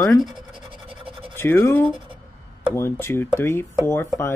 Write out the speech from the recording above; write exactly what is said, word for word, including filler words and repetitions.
One, two, one, two, three, four, five.